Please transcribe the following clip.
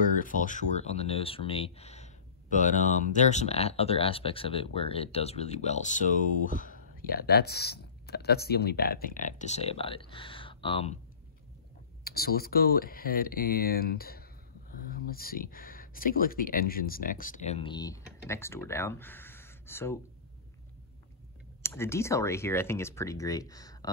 Where it falls short on the nose for me. But there are some other aspects of it where it does really well. So yeah, that's the only bad thing I have to say about it. So let's go ahead and let's see. Let's take a look at the engines next and the next door down. So the detail right here, I think, is pretty great.